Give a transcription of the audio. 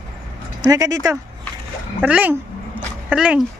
Halika dito. Darling. Darling.